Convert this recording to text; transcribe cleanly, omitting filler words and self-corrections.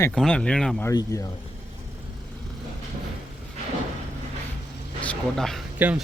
ઘણા લેણામાં આવી ગયા હવે. સ્કોડા કેમ?